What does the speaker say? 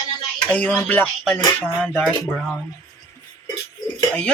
Ayun, black pala siya. Dark brown. Ayun.